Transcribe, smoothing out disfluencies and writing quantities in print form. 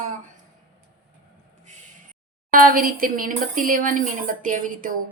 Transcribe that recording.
આવી રીતે મીણબત્તી લેવાની, મીણબત્તી આવી રીતે.